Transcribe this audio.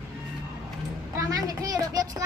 ប្រមាណវិធីរបៀបឆ្